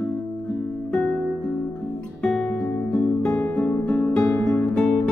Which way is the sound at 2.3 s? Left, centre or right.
Centre.